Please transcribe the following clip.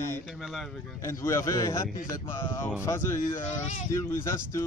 Came alive again. And we are very happy that our father is still with us to.